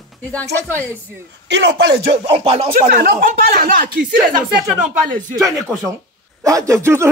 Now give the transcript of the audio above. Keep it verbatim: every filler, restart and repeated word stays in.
Les ancêtres ont les yeux. Ils n'ont pas les yeux. On parle, on parle. Tu fais alors, on parle alors à qui? Si les ancêtres n'ont pas les yeux. Tu es né cochon.